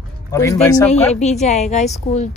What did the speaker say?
कुछ और इन भाई साहब का? दिन में ये भी जाएगा स्कूल।